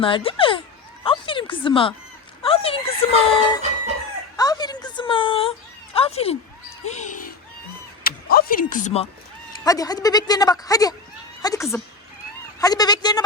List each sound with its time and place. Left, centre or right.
0.0 s a woman's voice: centre